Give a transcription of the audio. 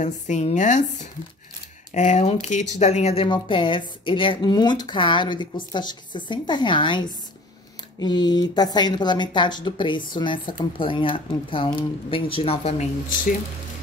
Lembrancinhas. É um kit da linha Dermopass. Ele é muito caro, ele custa acho que R$ 60. E tá saindo pela metade do preço nessa campanha, então vendi novamente.